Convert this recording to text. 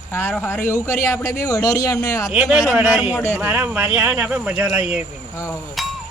હારો હારો, એવું કરીએ આપણે બે વડારીએ એમને. આ તો એ બેન મારા માર મોઢે. વડારી મારા મારી આવે ને આપણે મજા લાવીએ પેલી. હા.